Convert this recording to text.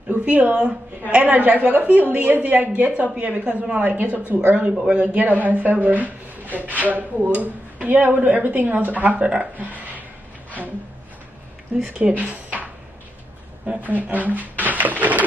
We feel energized. We're gonna feel lazy and get up here because we don't like get up too early, but we're gonna get up at 7. Go to the pool. Yeah, we'll do everything else after that. These kids.